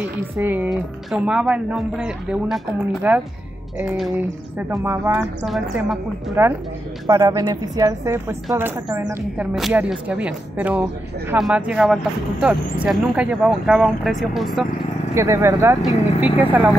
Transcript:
Y se tomaba el nombre de una comunidad, se tomaba todo el tema cultural para beneficiarse pues toda esa cadena de intermediarios que había, pero jamás llegaba al caficultor, o sea, nunca llegaba a un precio justo que de verdad dignifique esa labor.